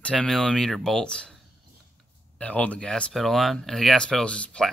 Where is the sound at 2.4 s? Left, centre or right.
Centre.